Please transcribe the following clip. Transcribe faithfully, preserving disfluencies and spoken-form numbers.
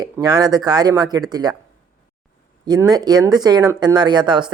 ഞാനത് കാര്യമാക്കിയെടുത്തില്ല. ഇന്ന് എന്ത് ചെയ്യണം എന്നറിയാത്ത അവസ്ഥ.